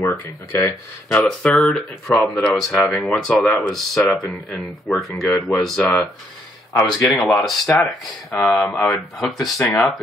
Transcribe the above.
Working, okay? Now the third problem that I was having, once all that was set up and working good, was I was getting a lot of static. I would hook this thing up.